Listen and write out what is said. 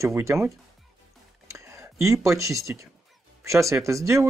Вытянуть и почистить. Сейчас я это сделаю.